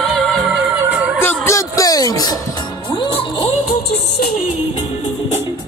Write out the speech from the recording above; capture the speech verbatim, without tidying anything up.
The good things. We're able to see.